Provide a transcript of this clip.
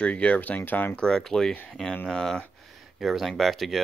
Sure you get everything timed correctly and get everything back together.